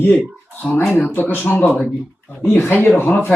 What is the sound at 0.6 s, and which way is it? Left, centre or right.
Speech, centre.